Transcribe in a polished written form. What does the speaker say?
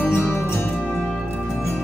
(no speech)